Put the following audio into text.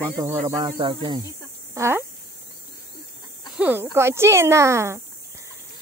¿Cuántas horas van a estar aquí? ¿Ah? Cochina.